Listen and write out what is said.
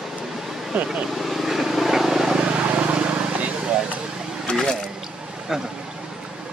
Đi rồi.